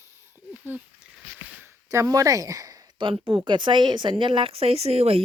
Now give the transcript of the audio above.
จำบ่ได้ ตอนปลูกก็ใส่สัญลักษณ์ใส่ชื่อไว้